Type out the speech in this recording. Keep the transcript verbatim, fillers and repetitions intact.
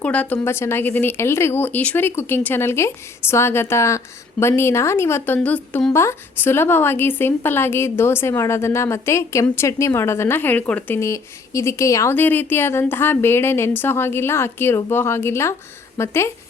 ಕೂಡ ತುಂಬ ಚೆನ್ನಾಗಿದ್ದೀನಿ. ಎಲ್ರಿಗೂ ಈಶ್ವರಿ ಕುಕ್ಕಿಂಗ್ ಚಾನಲ್ಗೆ ಸ್ವಾಗತ. ಬನ್ನಿ, ನಾನಿವತ್ತೊಂದು ತುಂಬ ಸುಲಭವಾಗಿ ಸಿಂಪಲಾಗಿ ದೋಸೆ ಮಾಡೋದನ್ನು ಮತ್ತು ಕೆಂಪು ಚಟ್ನಿ ಮಾಡೋದನ್ನು ಹೇಳ್ಕೊಡ್ತೀನಿ. ಇದಕ್ಕೆ ಯಾವುದೇ ರೀತಿಯಾದಂತಹ ಬೇಳೆ ನೆನೆಸೋ ಹಾಗಿಲ್ಲ, ಅಕ್ಕಿ ರುಬ್ಬೋ ಹಾಗಿಲ್ಲ, ಮತ್ತು.